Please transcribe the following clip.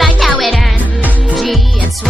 Like how it ends. Gee, it's